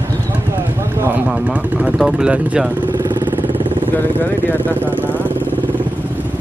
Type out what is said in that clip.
Mama atau belanja. Gale-gale di atas sana.